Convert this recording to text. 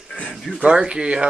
Clarky,